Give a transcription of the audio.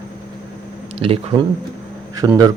লিখুন সুন্দর।